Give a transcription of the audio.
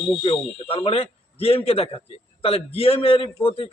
অমুকে অমুকে, তার মানে ডিএমকে দেখাচ্ছে। তাহলে ডিএম এর প্রতি।